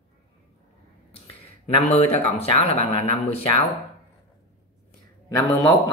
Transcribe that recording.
50 ta cộng 6 là bằng là 56. 51.